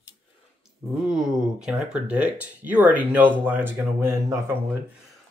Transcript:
Ooh, can I predict? You already know the Lions are going to win, knock on wood.